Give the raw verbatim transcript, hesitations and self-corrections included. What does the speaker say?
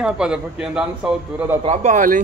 Rapaziada, porque andar nessa altura dá trabalho, hein?